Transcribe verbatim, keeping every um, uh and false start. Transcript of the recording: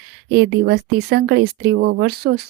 એ દિવસથી સઘળી સ્ત્રીઓ વર્ષો.